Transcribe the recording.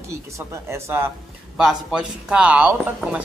Aqui, que essa base pode ficar alta, como